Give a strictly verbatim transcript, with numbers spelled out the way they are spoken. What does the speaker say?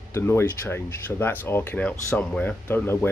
The noise changed, so that's arcing out somewhere. Don't know where.